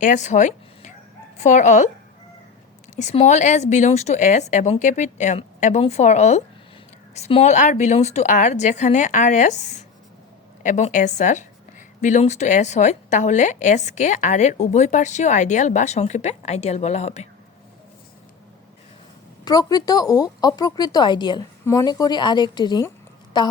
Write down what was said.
S হয়, for all small s belongs to S এবং for all small r belongs to R, যেখানে আর S এবং S r belongs to S হয়, তাহলে SK আর এর উভয় পার্শ্বীয় আইডিয়াল বা সংক্ষেপে আইডিয়াল বলা হবে। প্রকৃত ও অপ্রকৃত আইডিয়াল। মনে করি আর একটি রিং।